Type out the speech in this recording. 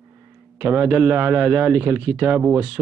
كما دل على ذلك الكتاب والسنة.